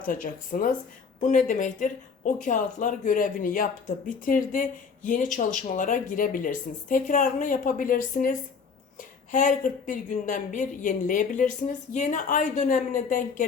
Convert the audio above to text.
Atacaksınız. Bu ne demektir? O kağıtlar görevini yaptı, bitirdi. Yeni çalışmalara girebilirsiniz. Tekrarını yapabilirsiniz. Her 41 günden bir yenileyebilirsiniz. Yeni ay dönemine denk.